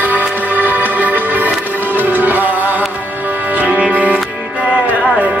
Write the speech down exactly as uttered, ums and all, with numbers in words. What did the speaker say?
ああ、君に出会え。